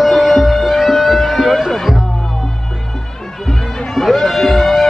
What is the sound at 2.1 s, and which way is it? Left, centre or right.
Music, centre.